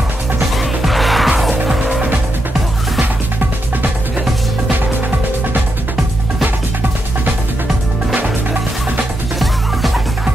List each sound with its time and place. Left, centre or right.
0.6 s music: centre
1.5 s music: centre
3.0 s music: right
9.4 s music: centre